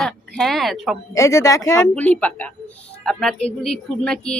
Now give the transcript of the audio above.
হ্যাঁ, সব এই যে দেখেন। সবগুলি পাকা। আপনার এগুলি খুব নাকি।